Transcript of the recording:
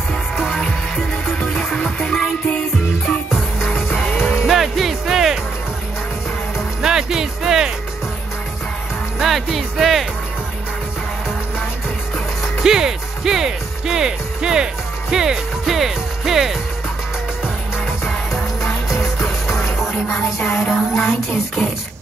그 누구도 예상 못할 90s kids. 19 6 19 6 19 6 Kids, kids, kids, kids, kids, kids, kids. 우리만의 자유로운 90s kids.